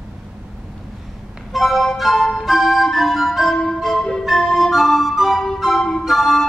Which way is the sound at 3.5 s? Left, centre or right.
Centre.